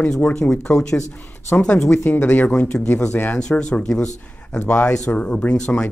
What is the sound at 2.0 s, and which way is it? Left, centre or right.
Speech, left.